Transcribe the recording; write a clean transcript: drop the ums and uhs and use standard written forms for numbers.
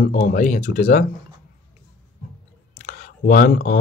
ओम है, यहाँ छुटेछ 1।